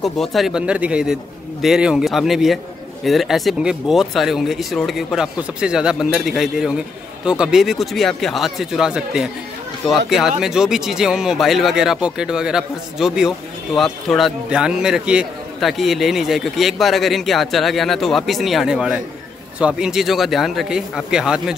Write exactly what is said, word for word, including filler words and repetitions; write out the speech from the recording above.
को बहुत सारे बंदर दिखाई दे, दे रहे होंगे, सामने भी है, इधर ऐसे होंगे, बहुत सारे होंगे। इस रोड के ऊपर आपको सबसे ज़्यादा बंदर दिखाई दे रहे होंगे। तो कभी भी कुछ भी आपके हाथ से चुरा सकते हैं। तो आपके हाथ में जो भी चीज़ें हों, मोबाइल वगैरह, पॉकेट वगैरह, पर्स जो भी हो, तो आप थोड़ा ध्यान में रखिए ताकि ये ले नहीं जाए, क्योंकि एक बार अगर इनके हाथ चला गया ना तो वापस नहीं आने वाला है। सो आप इन चीज़ों का ध्यान रखें, आपके हाथ में।